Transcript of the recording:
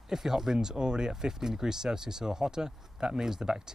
If your hop bin's already at 15 degrees Celsius or hotter, that means the bacteria